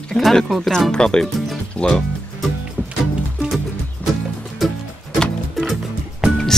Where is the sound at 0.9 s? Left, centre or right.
Centre.